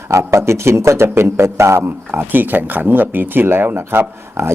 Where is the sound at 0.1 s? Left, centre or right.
Right.